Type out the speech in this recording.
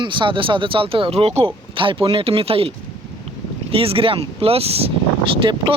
साधं साधं चालतं. रोको थायपोनेट methyl 30 gram plus स्टेप्टो.